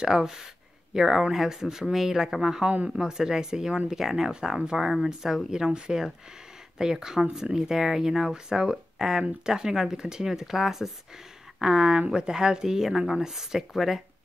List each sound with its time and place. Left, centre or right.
0.0 s speech: centre
5.7 s speech: right